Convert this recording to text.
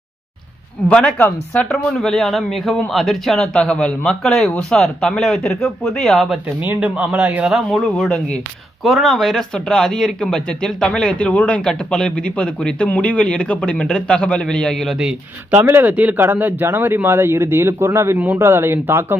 வணக்கம். சற்று முன் வெளியான மிகவும் அதிர்ச்சியான தகவல். மக்களை உசார், தமிழகத்திற்கு புதிய ஆபத்து, மீண்டும் அமலாகிறதா முழு ஊரடங்கு? கொரோனா வைரஸ் தொற்று அதிகரிக்கும் பட்சத்தில் தமிழகத்தில் ஊரடங்கு கட்டுப்பாடுகள் விதிப்பது குறித்து முடிவுகள் எடுக்கப்படும் என்று தகவல் வெளியாகியுள்ளது. தமிழகத்தில் கடந்த ஜனவரி மாத இறுதியில் கொரோனாவின் மூன்றாவது அலையின் தாக்கம்